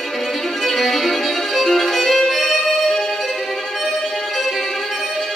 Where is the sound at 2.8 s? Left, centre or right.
Centre.